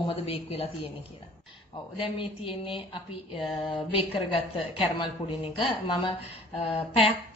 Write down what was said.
කොහොමද බේක් වෙලා තියෙන්නේ කියලා. ඔව්, දැන් මේ තියෙන්නේ අපි බේක් කරගත්ත කැරමල් පුඩින් එක. මම පැයක්.